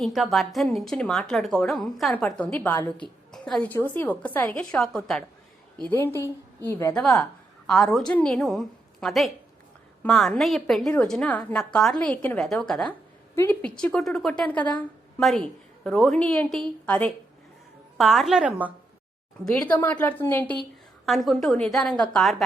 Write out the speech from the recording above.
ఇంకా వర్ధన్ నించుని మాట్లాడుకోవడం కనపడుతుంది బాలుకి. అది చూసి ఒక్కసారిగా షాక్ అవుతాడు. ఇదేంటి ఈ వెధవ ఆ రోజున నేను అదే మా అన్నయ్య పెళ్లి రోజున నా కారులో ఎక్కిన వెధవ కదా, వీడి పిచ్చి కొట్టుడు కొట్టాను కదా, మరి రోహిణి ఏంటి అదే పార్లర్ అమ్మ వీడితో మాట్లాడుతుందేంటి అనుకుంటూ నిదానంగా కార్.